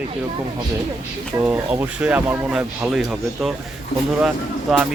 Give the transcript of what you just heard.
কীরকম হবে, তো অবশ্যই আমার মনে হয় ভালোই হবে। তো বন্ধুরা, তো আমি